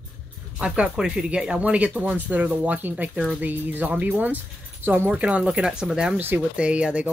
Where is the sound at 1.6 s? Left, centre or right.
Right.